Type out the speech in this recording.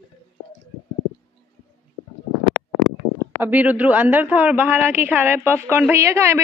अभी रुद्रू अंदर था और बाहर आके खा रहा है पॉपकॉर्न। भैया कहाँ है?